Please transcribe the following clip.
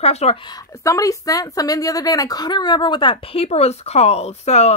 Craft Store. Somebody sent some in the other day and I couldn't remember what that paper was called. So